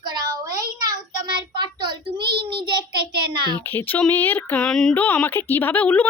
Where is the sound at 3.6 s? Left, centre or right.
Left.